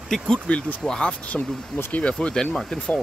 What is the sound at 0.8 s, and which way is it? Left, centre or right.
Speech, left.